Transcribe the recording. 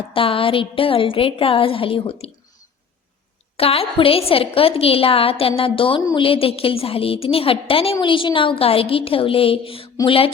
आता रिटल रेटाळ झाली होती. काळ पुढे सरकत गेला. त्यांना दोन मुले देखील झाली. तिने हट्टाने मुलीचे नाव गार्गी ठेवले. मुलाचे.